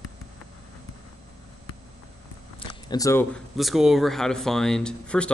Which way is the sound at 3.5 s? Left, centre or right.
Centre.